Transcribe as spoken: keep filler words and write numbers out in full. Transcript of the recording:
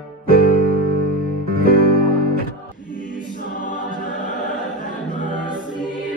Peace on earth and mercy.